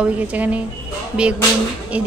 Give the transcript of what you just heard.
গেছে এখানে বেগুন।